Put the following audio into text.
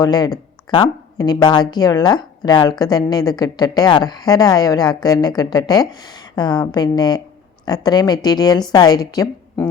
എടുക്കാം. ഇനി ഭാഗ്യമുള്ള ഒരാൾക്ക് തന്നെ ഇത് കിട്ടട്ടെ, അർഹരായ ഒരാൾക്ക് തന്നെ കിട്ടട്ടെ. പിന്നെ അത്രയും മെറ്റീരിയൽസ് ആയിരിക്കും.